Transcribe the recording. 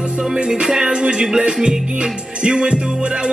So many times, would you bless me again? You went through what I